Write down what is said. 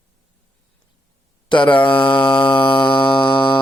Ta-da!